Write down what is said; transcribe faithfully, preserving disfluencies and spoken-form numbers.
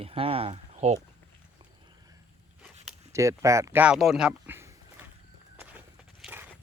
ห้าหก เจ็ดแปดเก้าต้นครับ